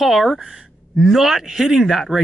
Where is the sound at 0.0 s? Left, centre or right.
Centre.